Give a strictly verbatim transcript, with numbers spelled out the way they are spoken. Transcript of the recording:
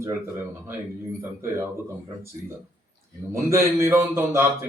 ಹೇಳ್ತಾರೆ ವಿನಃ ಇಲ್ಲಿನ ತನಕ ಯಾವುದು ಕಂಪ್ಲೇಂಟ್ಸ್ ಇಲ್ಲ. ಇನ್ನು ಮುಂದೆ ಇನ್ನಿರುವಂತ ಒಂದು ಆರು ತಿಂಗಳು.